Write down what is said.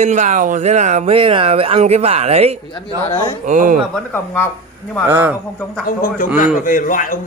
Vào thế là mới là ăn cái vả đấy. Thì ăn cái vả đấy. Ông là vẫn cầm ngọc nhưng mà ông không chống giặc thôi. Ông không chống giặc là về loại ông.